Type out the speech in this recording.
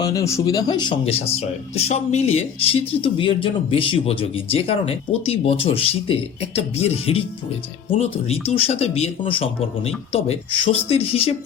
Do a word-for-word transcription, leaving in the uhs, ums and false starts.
সুবিধা হয়, সঙ্গে সাশ্রয়। তো সব মিলিয়ে শীত ঋতু বিয়ের জন্য বেশি উপযোগী, যে কারণে প্রতি বছর শীতে একটা বিয়ের হিড়িক পড়ে যায়। মূলত ঋতুর সাথে বিয়ের কোনো সম্পর্ক নেই, তবে স্বস্তির হিসেব।